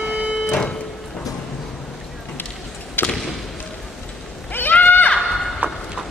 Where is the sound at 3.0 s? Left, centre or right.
Left.